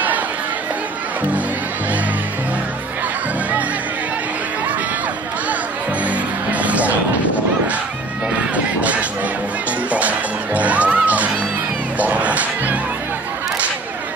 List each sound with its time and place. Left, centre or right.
6.0 s music: right
9.8 s music: right
12.0 s crowd: right